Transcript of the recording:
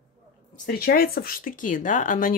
Встречается в штыки, да, она не